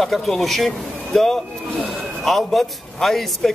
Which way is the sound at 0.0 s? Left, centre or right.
Centre.